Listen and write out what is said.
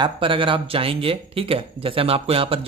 App पर अगर आप जाएंगे, ठीक है, जैसे मैं आपको यहाँ पर।